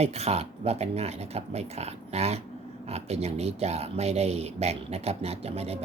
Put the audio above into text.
ขาดว่ากันง่ายนะครับ ไม่ขาดนะ เป็นอย่างนี้จะไม่ได้แบ่งนะครับนะจะไม่ได้